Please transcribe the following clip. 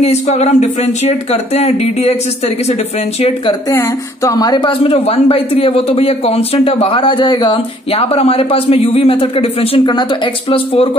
इसको अगर हम डिफ्रेंशिएट करते हैं ddx इस तरीके से डिफ्रेंशिएट करते हैं तो हमारे पास में जो 1/3 है वो तो भैया कांस्टेंट है, बाहर आ जाएगा। यहाँ पर हमारे पास में यूवी मेथड का डिफ्रेंशिएशन करना है तो x plus 4 को।